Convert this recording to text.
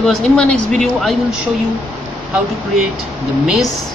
Because in my next video I will show you how to create the maze.